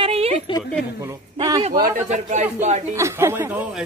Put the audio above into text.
रही है। What a surprise party. खाओ भाई खाओ।